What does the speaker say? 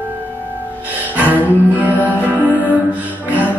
한여름.